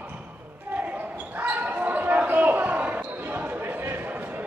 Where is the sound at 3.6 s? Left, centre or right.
Right.